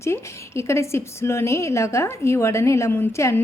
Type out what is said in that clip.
ఇక్కడ సిప్స్లోని ఇలాగా ఈ వడని ఇలా ముంచి అన్ని.